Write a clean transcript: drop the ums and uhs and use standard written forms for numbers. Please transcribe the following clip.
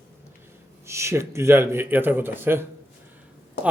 Şık, güzel bir yatak odası.